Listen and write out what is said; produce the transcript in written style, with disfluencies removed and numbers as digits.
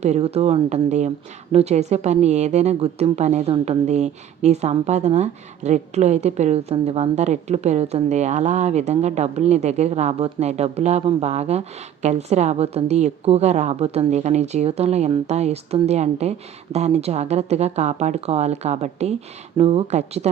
పెరుగుతూ ఉంటుంది. నువ్వు చేసే పని ఏదైనా గుర్తింపు అనేది ఉంటుంది. నీ సంపాదన రెట్లు అయితే పెరుగుతుంది, 100 రెట్లు పెరుగుతుంది. అలా ఆ విధంగా డబ్బులు నీ దగ్గరికి రాబోతున్నాయి. డబ్బు లాభం బాగా కలిసి రాబోతుంది, ఎక్కువగా రాబోతుంది. ఇక నీ జీవితంలో ఎంత ఇస్తుంది అంటే దాన్ని జాగ్రత్తగా కాపాడుకోవాలి. కాబట్టి నువ్వు ఖచ్చితంగా.